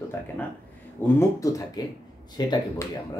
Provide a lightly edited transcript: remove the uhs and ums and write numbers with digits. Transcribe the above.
থাকে না, উন্মুক্ত থাকে, সেটাকে বলি আমরা।